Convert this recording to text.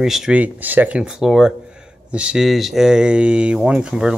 Street, second floor. This is a one convertible.